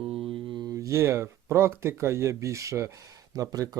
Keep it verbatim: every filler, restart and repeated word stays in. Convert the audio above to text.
Є практика, є більше, наприклад,